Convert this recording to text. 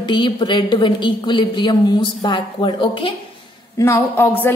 Deep red when equilibrium moves backward. Okay. Now